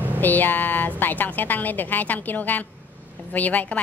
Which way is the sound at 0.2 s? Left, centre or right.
Left.